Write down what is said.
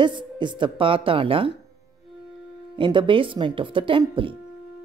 This is the Patala in the basement of the temple.